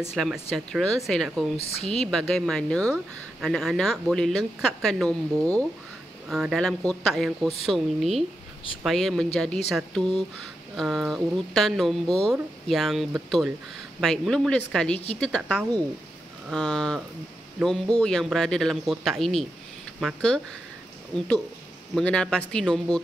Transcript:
Selamat sejahtera. Saya nak kongsi bagaimana anak-anak boleh lengkapkan nombor dalam kotak yang kosong ini supaya menjadi satu urutan nombor yang betul. Baik, mula-mula sekali kita tak tahu nombor yang berada dalam kotak ini. Maka untuk mengenal pasti nombor